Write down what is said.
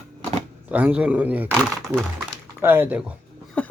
또 한 손으로 김칫국 까야 되고.